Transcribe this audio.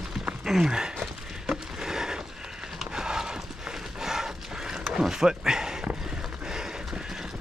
My foot.